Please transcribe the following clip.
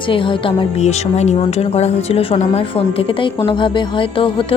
হয়তো আমার বিয়ের সময় নিমন্ত্রণ করা হয়েছিল সোনামার ফোন থেকে, তাই কোনোভাবে হয়তো হতেও।